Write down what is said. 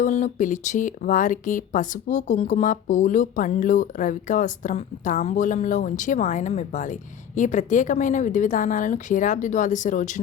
పిలిచి వారికి పసుపు, కుంకుమ, పూలు, పండ్లు, రవిక వస్త్రం తాంబూలంలో ఉంచి వాయనం ఇవ్వాలి. ఈ ప్రత్యేకమైన విధి విధానాలను క్షీరాబ్ది ద్వాదశి రోజున.